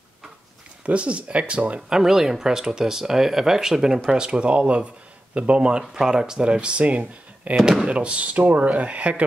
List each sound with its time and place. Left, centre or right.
0.8 s speech: right
1.9 s speech: centre; by 7.5 s right
7.5 s speech: centre; by 9.2 s right